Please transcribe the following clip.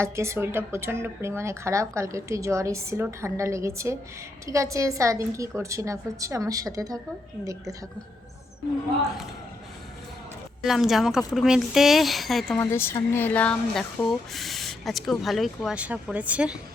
আজকে শরীরটা প্রচণ্ড পরিমাণে খারাপ, কালকে একটু জ্বর এসেছিলো, ঠান্ডা লেগেছে। ঠিক আছে, সারাদিন কী করছি না করছি আমার সাথে থাকো, দেখতে থাকো। এলাম জামা কাপড় মেলতে, তাই তোমাদের সামনে এলাম। দেখো আজকেও ভালোই কুয়াশা পড়েছে।